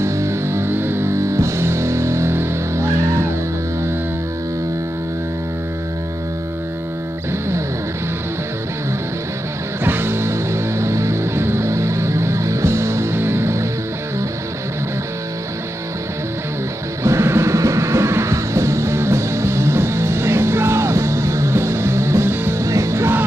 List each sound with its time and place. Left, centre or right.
0.0 s music: right
9.8 s music: right
17.0 s music: right
22.6 s music: right